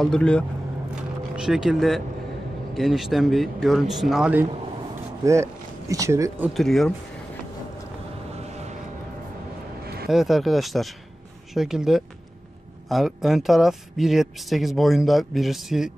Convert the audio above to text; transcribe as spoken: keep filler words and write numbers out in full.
Kaldırılıyor. Şu şekilde genişten bir görüntüsünü alayım ve içeri oturuyorum. Evet arkadaşlar, şu şekilde ön taraf bir yetmiş sekiz boyunda birisi.